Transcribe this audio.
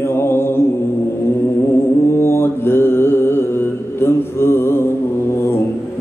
ولا تفرقوا.